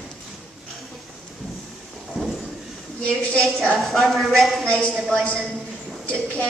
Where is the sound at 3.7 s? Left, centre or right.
Centre.